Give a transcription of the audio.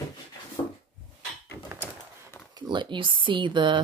Let you see the